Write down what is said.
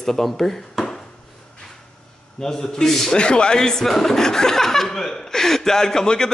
The bumper. That's the three. Why are you smelling? Dad, come look at